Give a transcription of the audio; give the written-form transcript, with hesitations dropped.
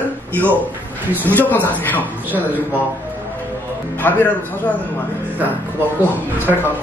이거 무조건 사세요. 시간 내주고 고마워. 밥이라도 사줘야 되는 거 아니야? 일단 고맙고 잘 가고.